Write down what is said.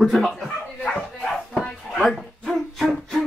Nein.